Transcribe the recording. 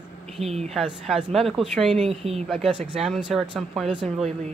He has medical training. He, I guess, examines her at some point. Doesn't really